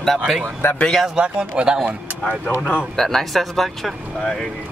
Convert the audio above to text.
That big ass black one or that one? I don't know. That nice ass black truck? I.